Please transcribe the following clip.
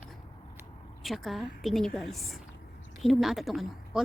Tsaka, tignan nyo guys. Hinog na ata tong ano. All